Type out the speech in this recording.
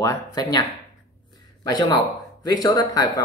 Phép nhân. Bài số 1, viết số tích hợp và.